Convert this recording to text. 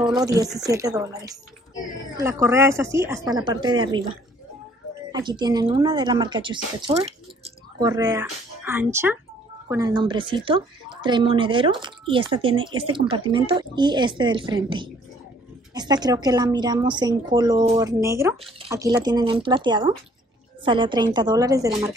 Solo $17. La correa es así hasta la parte de arriba. Aquí tienen una de la marca Juicy Couture. Correa ancha con el nombrecito. Trae monedero y esta tiene este compartimento y este del frente. Esta creo que la miramos en color negro. Aquí la tienen en plateado. Sale a $30 de la marca.